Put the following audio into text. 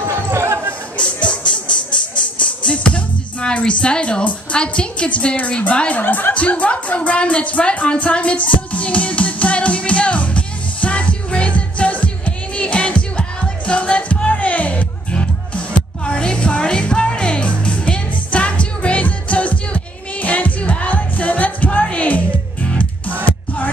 This toast is my recital. I think it's very vital to rock a rhyme that's right on time. It's toasting is the title. Here we go. It's time to raise a toast to Amy and to Alex. So let's party. Party, party, party. It's time to raise a toast to Amy and to Alex. So let's party. Party.